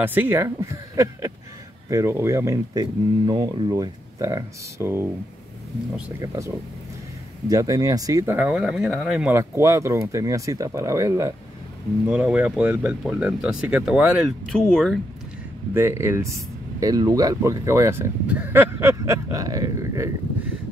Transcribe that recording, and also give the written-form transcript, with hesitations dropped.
Vacía, pero obviamente no lo está. So, no sé qué pasó. Ya tenía cita ahora, mira, ahora mismo a las 4 tenía cita para verla. No la voy a poder ver por dentro. Así que te voy a dar el tour de el lugar, porque ¿qué voy a hacer?